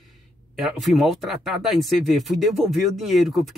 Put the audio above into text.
Eu fui maltratado aí, você vê, fui devolver o dinheiro que eu fiquei.